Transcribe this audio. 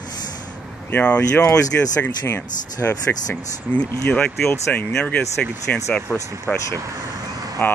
You know, you don't always get a second chance to fix things. You like the old saying, you never get a second chance at a first impression.